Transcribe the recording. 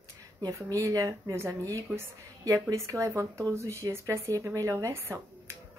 Minha família, meus amigos, e é por isso que eu levanto todos os dias para ser a minha melhor versão.